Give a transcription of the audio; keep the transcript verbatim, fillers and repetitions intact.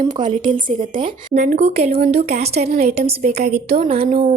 ಕ್ವಾಲಿಟಿಲಿ ಸಿಗುತ್ತೆ. ನನಗೂ ಕೆಲವೊಂದು caste iron items ಬೇಕಾಗಿತ್ತು. ನಾನು.